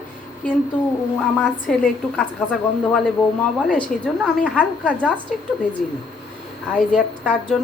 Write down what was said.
কিন্তু আমার ছেলে একটু কাঁচা কাঁচা গন্ধ বলে, বৌমা বলে, সেই জন্য আমি হালকা জাস্ট একটু ভেজে নিই। আর এই যে তার জন্য।